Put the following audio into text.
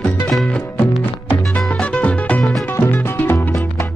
(no speech)